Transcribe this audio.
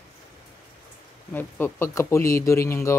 May pagkapulido rin yung gawa.